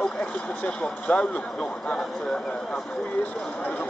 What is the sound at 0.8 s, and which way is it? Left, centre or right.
Speech, left.